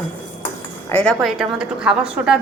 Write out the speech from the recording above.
আর এই দেখো, এটার মধ্যে একটু খাবার সোডা।